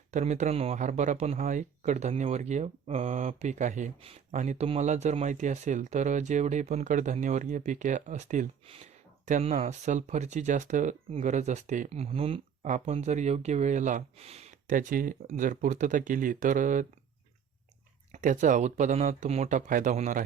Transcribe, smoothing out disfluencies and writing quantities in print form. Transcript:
तर मित्रांनो, हरभरा पण हा एक कडधान्यवर्गीय पीक आहे आणि तुम्हाला जर माहिती असेल तर जेवढे पण कडधान्यवर्गीय पिके असतील त्यांना सल्फरची जास्त गरज असते. म्हणून आपण जर योग्य वेळेला त्याची जर पूर्तता केली तर त्याचा उत्पादनात मोठा फायदा होणार आहे.